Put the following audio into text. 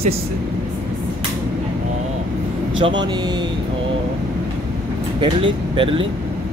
SS. Germany, 베를린, 베를린.